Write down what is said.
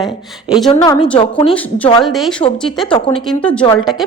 এই জন্য আমি যখনই জল দেই সবজিতে তখনই কিন্তু জলটাকে